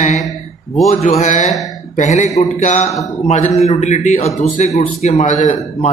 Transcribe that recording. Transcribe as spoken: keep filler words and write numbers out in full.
हैं वो जो है पहले गुड का मार्जिनल यूटिलिटी और दूसरे गुड्स के।